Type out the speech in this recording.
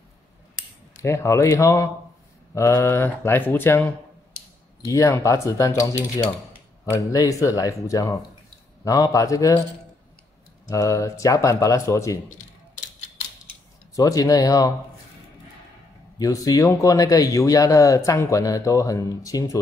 OK，好了以后，来福枪一样把子弹装进去哦，很类似来福枪哦。然后把这个夹板把它锁紧，锁紧了以后，有使用过那个油压的战管呢，都很清楚。